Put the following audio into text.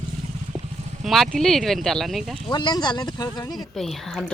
माती लई येते पण त्याला नाही का? वल्ल्यान झालं तर खळखळ नाही का? बाई.